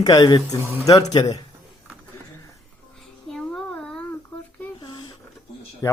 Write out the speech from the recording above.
Kaybettin. 4 kere. Ya baba, korkuyorum.